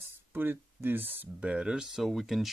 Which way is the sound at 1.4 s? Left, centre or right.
Centre.